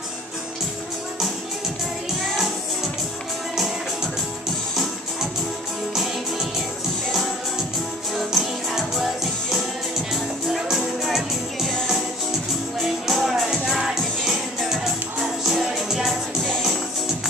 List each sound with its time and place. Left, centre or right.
3.5 s music: centre
8.1 s music: centre
12.8 s music: centre
16.1 s music: centre